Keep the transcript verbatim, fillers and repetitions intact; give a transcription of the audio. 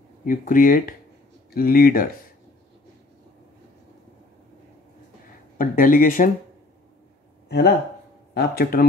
You create leaders. और delegation है ना, आप चैप्टर।